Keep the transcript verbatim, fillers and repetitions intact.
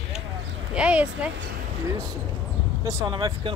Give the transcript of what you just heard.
E é isso, né? Isso. Pessoal, nós vai ficando.